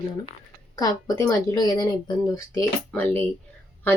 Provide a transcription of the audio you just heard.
కాకపోతే మధ్యలో ఏదైనా ఇబ్బంది వస్తే మళ్ళీ.